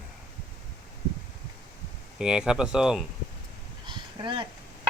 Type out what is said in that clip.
เป็นไงครับป้าส้ม เลิศ